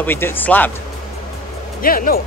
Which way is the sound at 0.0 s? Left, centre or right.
Centre.